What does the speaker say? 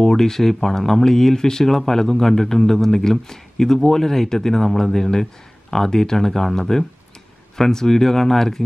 Body ഷേപ്പാണ്. നമ്മൾ eel ഫിഷുകളെ പലതും കണ്ടിട്ടുണ്ടെന്നുണ്ടെങ്കിലും ഇതുപോലൊരു ഐറ്റത്തിനെ നമ്മൾ എന്ത് ചെയ്യുന്നുണ്ട്, ആദ്യമായിട്ടാണ് കാണുന്നത്. ഫ്രണ്ട്സ്, വീഡിയോ കാണാൻ ആർക്കെങ്കിലും